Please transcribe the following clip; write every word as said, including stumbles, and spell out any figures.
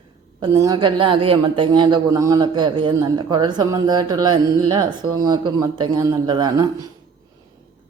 അപ്പം നിങ്ങൾക്കെല്ലാം അറിയാം, മത്തങ്ങയുടെ ഗുണങ്ങളൊക്കെ അറിയാം. നല്ല കുടൽ സംബന്ധമായിട്ടുള്ള എല്ലാ അസുഖങ്ങൾക്കും മത്തങ്ങ നല്ലതാണ്.